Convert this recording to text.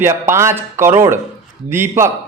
5 crore Deepak.